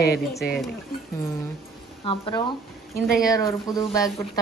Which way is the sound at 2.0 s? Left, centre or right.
Centre.